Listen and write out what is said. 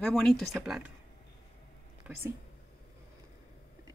Ve bonito este plato. Pues sí.